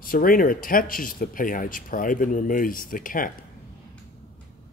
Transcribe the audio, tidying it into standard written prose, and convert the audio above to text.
Serena attaches the pH probe and removes the cap.